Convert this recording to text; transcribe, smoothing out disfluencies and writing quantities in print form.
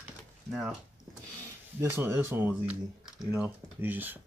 Now, this one was easy. You know, you just